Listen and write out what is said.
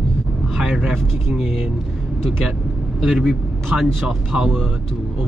High rev kicking in to get a little bit punch of power to